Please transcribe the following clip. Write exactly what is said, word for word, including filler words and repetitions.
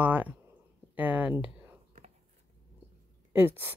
And it's